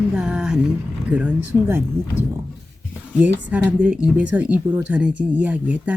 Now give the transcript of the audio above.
하는 그런 순간이 있죠. 옛 사람들 입에서 입으로 전해진 이야기에 따라.